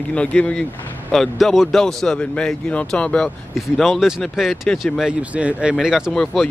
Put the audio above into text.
You know, giving you a double dose of it, man. You know what I'm talking about? If you don't listen and pay attention, man, you know what I'm saying? Hey, man, they got somewhere for you.